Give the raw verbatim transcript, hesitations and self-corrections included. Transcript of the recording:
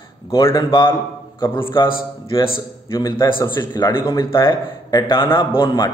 Golden ball का पुरस्कार जो है जो मिलता है सर्वश्रेष्ठ खिलाड़ी को मिलता है एटाना बोनमाटी।